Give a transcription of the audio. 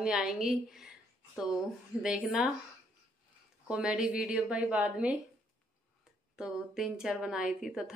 में आएंगी तो देखना कॉमेडी वीडियो भाई बाद में। तो 3-4 बनाई थी तो।